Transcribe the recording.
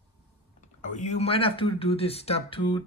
You might have to do this step two